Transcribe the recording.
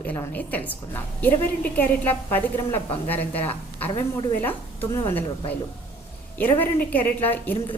ఎలా ఉన్నాయో తెలుసుకుందాం. 22 క్యారెట్ల 10 గ్రాముల బంగారం ధర 63,900 రూపాయలు. 22 క్యారెట్ల 8.